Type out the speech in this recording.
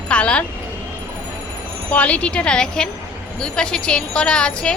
Colour কোয়ালিটিটা দেখেন, দুই পাশে চেন করা আছে।